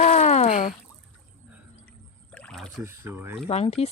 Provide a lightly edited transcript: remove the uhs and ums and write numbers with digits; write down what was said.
ปลาสวย หลังที่